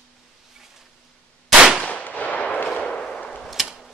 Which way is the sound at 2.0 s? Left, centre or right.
Left.